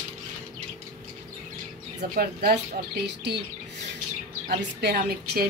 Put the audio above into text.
ज़बरदस्त और टेस्टी। अब इस पर हम एक चेरी।